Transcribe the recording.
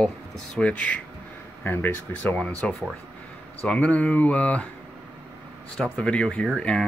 The switch, and basically so on and so forth. So I'm going to stop the video here and